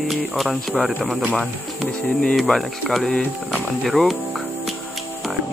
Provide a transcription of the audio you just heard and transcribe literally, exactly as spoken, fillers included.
Oransbari teman-teman. Di sini banyak sekali tanaman jeruk. Nah,